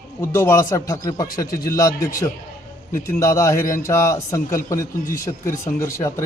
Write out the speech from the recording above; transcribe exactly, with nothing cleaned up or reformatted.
उद्धव बाळासाहेब ठाकरे पक्षाचे जिल्हा अध्यक्ष नितीनदादा आहेर यांच्या संकल्पनेतून जी शेतकरी संघर्ष यात्रा.